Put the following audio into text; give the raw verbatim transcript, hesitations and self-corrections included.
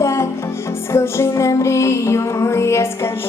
Так, схожий на мрію, я скажу.